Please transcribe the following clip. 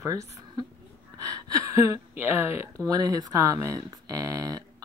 Yeah, one of his comments, and